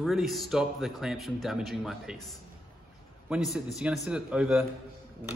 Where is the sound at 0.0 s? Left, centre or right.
Centre.